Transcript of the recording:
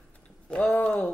Whoa.